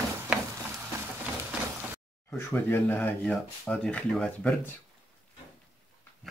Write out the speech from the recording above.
الحشوه ديالنا ها هي، غادي نخليوها تبرد.